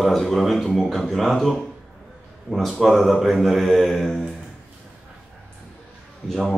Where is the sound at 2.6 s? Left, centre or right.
Centre.